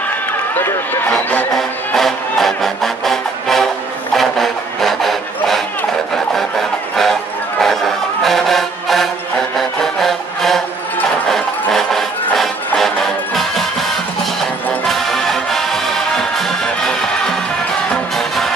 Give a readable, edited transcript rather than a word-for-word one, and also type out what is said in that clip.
Number 56.